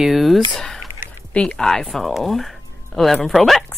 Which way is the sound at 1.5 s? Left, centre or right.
Centre.